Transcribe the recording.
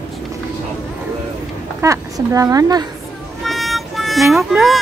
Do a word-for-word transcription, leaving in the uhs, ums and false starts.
Kak, sebelah mana? Nengok dong.